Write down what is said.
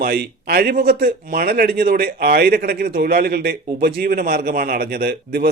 അഴിമുഖത്ത് മണലടിഞ്ഞതോടെ ആയിരക്കണക്കിന് തൊഴിലാളികളുടെ ഉപജീവന മാർഗമാണ് അടഞ്ഞത്.